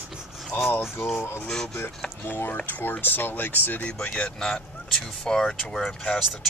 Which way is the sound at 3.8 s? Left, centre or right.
Left.